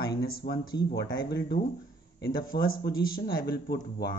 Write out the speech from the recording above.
-1 3, what I will do? In the first position I will put 1.